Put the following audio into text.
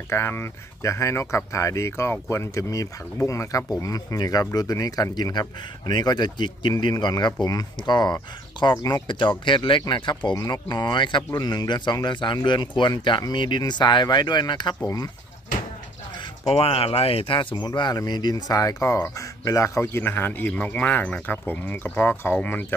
การจะให้นกขับถ่ายดีก็ควรจะมีผักบุ้งนะครับผมนี่ครับดูตัวนี้การกินครับ อันนี้ก็จะจิกกินดินก่อนครับผมก็คอกนกกระจอกเทศเล็กนะครับผมนกน้อยครับรุ่น1 เดือน 2 เดือน 3 เดือนควรจะมีดินทรายไว้ด้วยนะครับผม เพราะว่าอะไรถ้าสมมุติว่าเรามีดินทรายก็เวลาเขากินอาหารอิ่มมากๆนะครับผมกระเพาะเขามันจะ